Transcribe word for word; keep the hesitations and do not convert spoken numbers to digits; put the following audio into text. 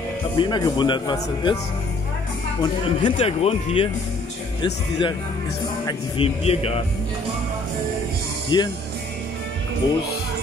Hab mich immer gewundert, was das ist. Und im Hintergrund hier ist dieser, ist eigentlich wie ein Biergarten. Hier groß.